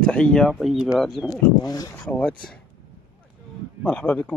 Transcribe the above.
تحية طيبة لجميع الإخوان والأخوات، مرحبا بكم.